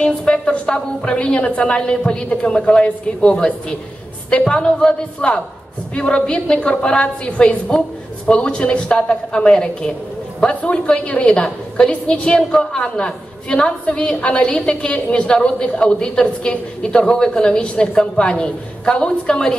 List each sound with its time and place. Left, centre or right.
0.0 s a woman's voice: left